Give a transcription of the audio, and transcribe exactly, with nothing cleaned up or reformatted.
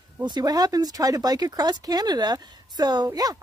We'll see what happens. Try to bike across Canada. So yeah.